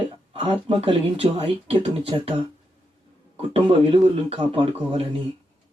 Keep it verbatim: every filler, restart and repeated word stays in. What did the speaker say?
ఆత్మ కలిగించు ఐక్యతను చేత కుటుంబ విలువలను కాపాడుకోవాలని.